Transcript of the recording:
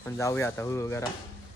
पण जाऊया आता हळूहळू जरा.